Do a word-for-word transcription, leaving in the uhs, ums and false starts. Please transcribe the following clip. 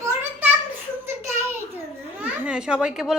হ্যাঁ, সবাইকে বলে।